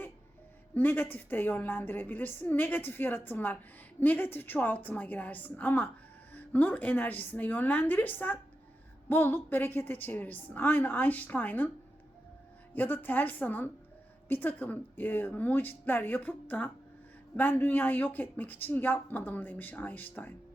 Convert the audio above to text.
Negatifte yönlendirebilirsin. Negatif yaratımlar, negatif çoğaltıma girersin. Ama nur enerjisine yönlendirirsen bolluk berekete çevirirsin. Aynı Einstein'ın ya da Tesla'nın bir takım mucitler yapıp da ben dünyayı yok etmek için yapmadım demiş Einstein.